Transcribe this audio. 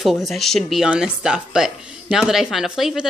As I should be on this stuff, but now that I found a flavor that